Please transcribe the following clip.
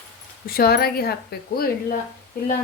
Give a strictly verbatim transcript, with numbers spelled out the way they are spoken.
ಹುಷಾರಾಗಿ ಹಾಕಬೇಕು, ಇಲ್ಲ ಇಲ್ಲ.